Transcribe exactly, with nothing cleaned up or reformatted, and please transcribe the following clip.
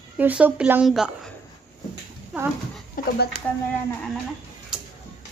You're so pilangga. Ah, nakabat camera na ano na.